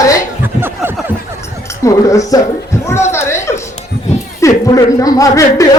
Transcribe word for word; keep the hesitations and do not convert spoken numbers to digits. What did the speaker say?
మూడోసారి. మూడోసారి. ఇప్పుడున్న మా రెడ్డి.